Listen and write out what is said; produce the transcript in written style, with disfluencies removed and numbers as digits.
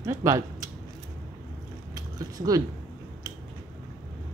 Not bad. It's good.